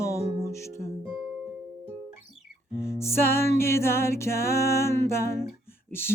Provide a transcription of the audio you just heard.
Olmuştu. Sen giderken ben.